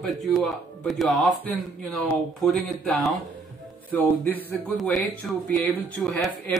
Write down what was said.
but you are often, you know, putting it down. So this is a good way to be able to have